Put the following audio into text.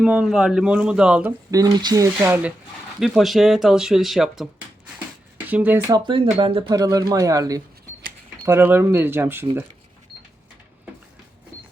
Limon var. Limonumu da aldım. Benim için yeterli. Bir poşet alışveriş yaptım. Şimdi hesaplayın da ben de paralarımı ayarlayayım. Paralarımı vereceğim şimdi.